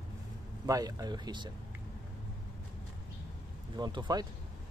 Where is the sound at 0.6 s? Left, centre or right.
Centre.